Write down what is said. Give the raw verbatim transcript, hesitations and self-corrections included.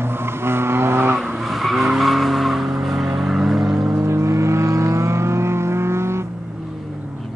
(no speech)